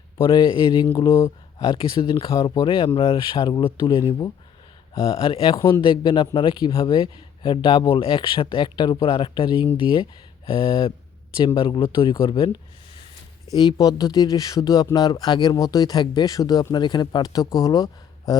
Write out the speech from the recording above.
পরে এই রিংগুলো আর কিছুদিন খাওয়ার পরে আমরা সারগুলো তুলে নিব। আর এখন দেখবেন আপনারা কিভাবে ডাবল একসাথে একটার উপর আরেকটা রিং দিয়ে চেম্বারগুলো তৈরি করবেন। এই পদ্ধতির শুধু আপনার আগের মতোই থাকবে, শুধু আপনার এখানে পার্থক্য হলো।